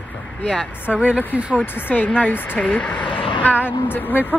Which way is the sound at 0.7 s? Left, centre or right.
Left.